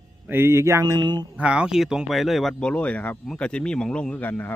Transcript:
อีกอย่างหนึ่งถ้าเอาขี่ตรงไปเลยวัดบัวโรยนะครับ มันก็จะมีหม่องลงคือกันนะครับ